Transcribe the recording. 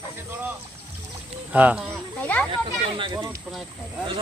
হ্যাঁ।